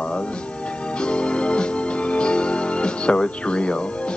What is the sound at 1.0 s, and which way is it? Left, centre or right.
Organ, left.